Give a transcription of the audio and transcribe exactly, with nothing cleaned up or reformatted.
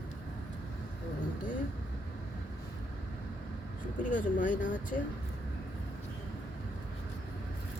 그런데 실뿌리가 좀 많이 나왔죠?